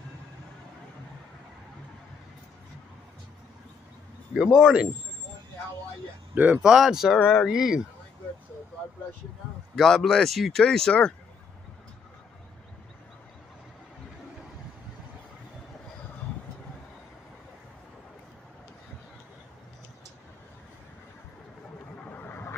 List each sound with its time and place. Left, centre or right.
4.3 s speech: centre
6.5 s speech: centre
9.8 s speech: centre
21.9 s vehicle: left